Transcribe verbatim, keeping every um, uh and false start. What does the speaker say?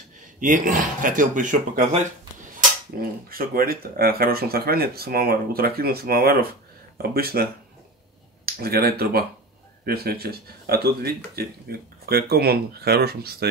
И хотел бы еще показать, что говорит о хорошем сохране этого самовара. У трактирных самоваров обычно загорает труба, верхняя часть. А тут видите, в каком он хорошем состоянии.